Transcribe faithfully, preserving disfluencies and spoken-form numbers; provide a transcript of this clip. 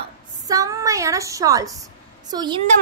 செம்மையான shawls. So இந்த.